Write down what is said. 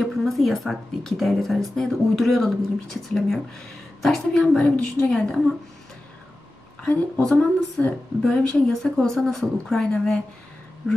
Yapılması yasaktı iki devlet arasında ya da uyduruyor da olabilirim, hiç hatırlamıyorum. Derste bir an böyle bir düşünce geldi ama hani o zaman nasıl böyle bir şey yasak olsa nasıl Ukrayna ve